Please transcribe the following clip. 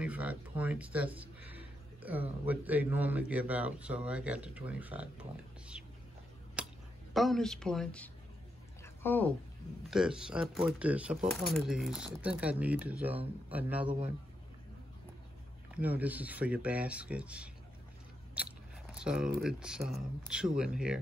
25 points. That's what they normally give out, so I got the 25 points. Bonus points. Oh, this. I bought this. I bought one of these. I think I needed another one. No, this is for your baskets. So it's two in here.